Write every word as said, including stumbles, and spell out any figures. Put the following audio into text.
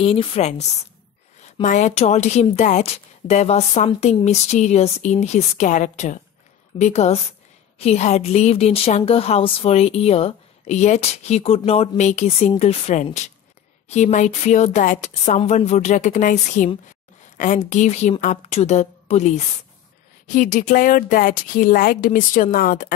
any friends. Maya told him that there was something mysterious in his character, because he had lived in Shankar House for a year, yet he could not make a single friend. He might fear that someone would recognize him and give him up to the police. He declared that he liked Mister Nath.